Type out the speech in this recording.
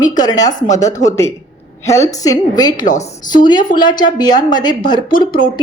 करण्यास मदत होते. Helps in weight loss. सूर्यफुलाच्या बियांमध्ये भरपूर प्रोटीन.